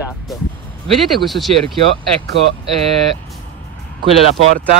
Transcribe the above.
Esatto. Vedete questo cerchio? Ecco, quella è la porta.